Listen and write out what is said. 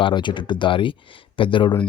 Car వచ్చేటట్టు దారి, పెద్ద రోడ్డు ఉంది.